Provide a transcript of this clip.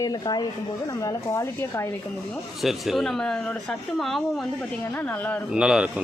காய வைக்கும்போது நம்மளால் குவாலிட்டியாக காய வைக்க முடியும். சரி சரி. ஸோ நம்மளோட சத்து மாவும் வந்து பார்த்திங்கன்னா நல்லா இருக்கும். நல்லா இருக்கும்.